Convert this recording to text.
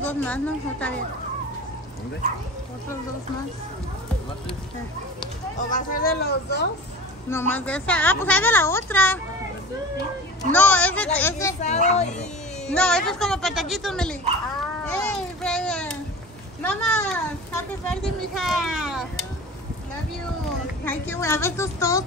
Dos más, ¿no? No está bien. ¿Dónde? Otros dos más. ¿O va a ser de los dos? No más de esa. Ah, pues hay de la otra. No, ese. No, ese es como pataquitos, Meli. Ah. Hey, Brian. Mamá, happy birthday, mija. Love you. Ay, qué bueno. A veces todos.